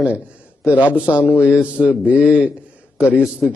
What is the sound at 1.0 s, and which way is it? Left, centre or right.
A man's voice, right.